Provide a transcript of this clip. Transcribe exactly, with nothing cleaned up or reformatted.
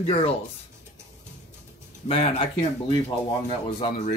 Girls. Man, I can't believe how long that was on the radio.